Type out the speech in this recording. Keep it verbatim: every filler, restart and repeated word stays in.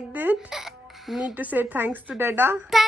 Did you need to say thanks to Dada.